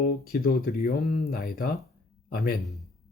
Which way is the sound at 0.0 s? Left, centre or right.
Left.